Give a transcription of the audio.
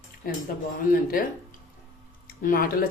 ఎంత బాగుందంటే మాటలో.